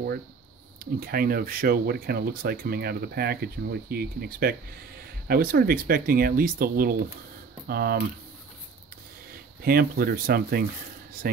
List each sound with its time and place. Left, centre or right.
0.9 s speech: right
9.6 s speech: right